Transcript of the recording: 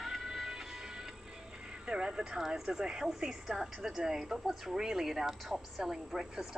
They're advertised as a healthy start to the day, but what's really in our top-selling breakfast